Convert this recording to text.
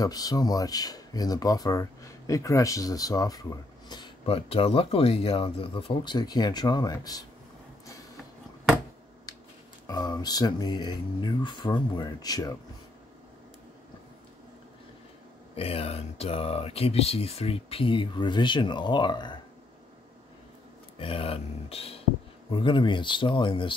Up so much in the buffer, it crashes the software. But luckily, the folks at Kantronics sent me a new firmware chip and KPC-3P Revision R, and we're going to be installing this